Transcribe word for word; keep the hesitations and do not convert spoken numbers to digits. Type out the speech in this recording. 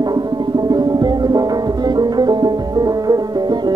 (no speech)